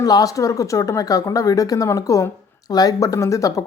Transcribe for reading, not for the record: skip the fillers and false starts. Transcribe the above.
Last వరకు చూడటమే కాకుండా వీడియో కింద మనకు లైక్ బటన్ ఉంది, తప్పకుండా.